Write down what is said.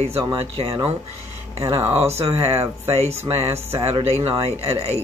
On my channel, and I also have face mask Saturday night at 8